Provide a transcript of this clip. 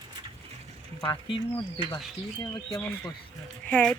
বাটির মধ্যে বাটি, এটা আবার কেমন প্রশ্ন? হ্যাঁ।